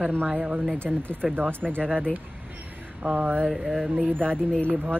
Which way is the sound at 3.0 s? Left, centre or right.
Right.